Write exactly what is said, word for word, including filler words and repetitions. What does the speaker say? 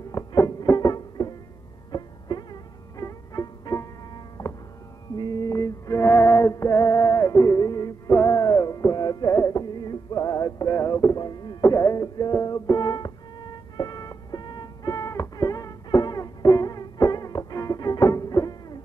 ని స స ని ప ప ద ని ప ద పంకజము.